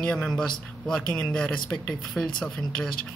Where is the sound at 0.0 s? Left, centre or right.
Centre.